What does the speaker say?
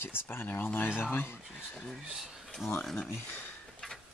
Spanner on those, have we? Just loose. Right, let me.